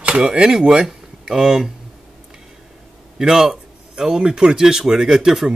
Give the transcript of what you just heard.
So anyway, you know, let me put it this way. They got different